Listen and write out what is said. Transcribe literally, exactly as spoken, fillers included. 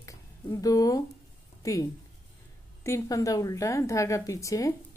दो, तीन, तीन फंदा उल्टा, धागा पीछे।